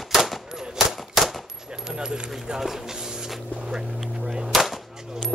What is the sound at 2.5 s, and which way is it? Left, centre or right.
Speech, centre.